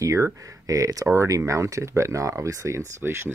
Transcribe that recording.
Here. It's already mounted, but not obviously installation.